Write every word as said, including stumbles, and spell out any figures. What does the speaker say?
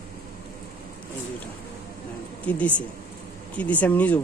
এই যে এটা কি দিছে কি দিছে আমি নিজেও।